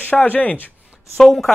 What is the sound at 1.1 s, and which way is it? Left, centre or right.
Speech, centre.